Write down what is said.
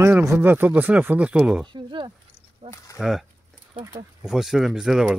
Yani fındık toplasana, fındık dolu. Şükrü. He. Bak bak. Bu fasulyeden bizde de var.